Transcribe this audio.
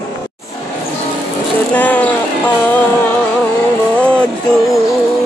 Ito na ang module.